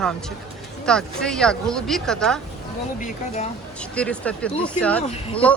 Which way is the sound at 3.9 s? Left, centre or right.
Centre.